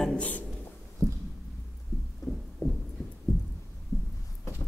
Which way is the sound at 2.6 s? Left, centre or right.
Left.